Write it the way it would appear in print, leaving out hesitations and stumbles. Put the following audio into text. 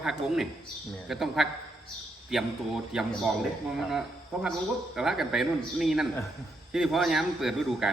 พักวงนี่ แม่น ก็ต้องพักเตรียมตัวเตรียมกองเด้ บ่แม่นว่าพอพักวงปุ๊บก็พากันไปนู่นนี่นั่น ทีนี้พอยามเปิดฤดูกาล